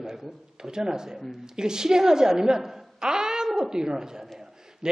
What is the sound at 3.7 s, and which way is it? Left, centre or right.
A man's voice, right.